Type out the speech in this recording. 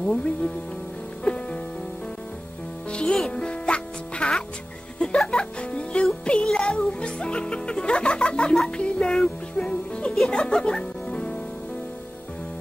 Boring. Jim, that's Pat. Loopy Lobes. Loopy Lobes, Rose.